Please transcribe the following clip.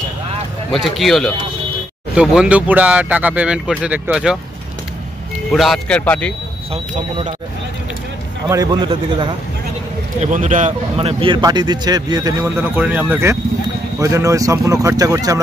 বলছে কি হলো। তো বন্ধু পুরা টাকা পেমেন্ট করছে, দেখতে পাচ্ছ পুরো আজকের পার্টি সম্পূর্ণ টাকা। আমার এই বন্ধুটার দিকে দেখা, এই বন্ধুটা মানে বিয়ের পার্টি দিচ্ছে, বিয়েতে নিমন্ত্রণ করে নি আমাদেরকে, ওই জন্য ওই সম্পূর্ণ খরচা করছে। আমরা।